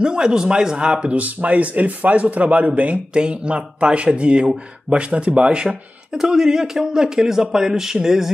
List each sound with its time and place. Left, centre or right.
0.0 s speech: centre
1.1 s speech: right
5.7 s speech: centre